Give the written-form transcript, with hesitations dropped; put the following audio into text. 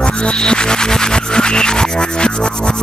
(no speech)